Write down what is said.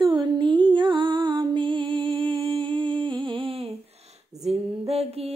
दुनिया में। जिंदगी।